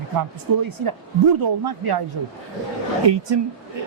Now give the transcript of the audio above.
Bir kampüs. Dolayısıyla burada olmak bir ayrıcalık. Eğitim.